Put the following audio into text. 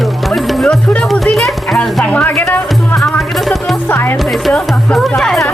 ওই বুড়ো ছুড়ে বুঝি না। হ্যাঁ, যাই হোক। আমাকে তো তোমার সায়ের হয়েছে।